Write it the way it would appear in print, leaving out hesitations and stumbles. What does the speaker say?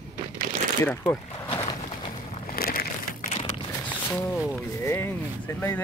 Mira, coge. Eso, bien. Esa es la idea.